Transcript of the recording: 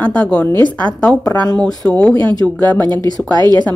Antagonis atau peran musuh yang juga banyak disukai ya sama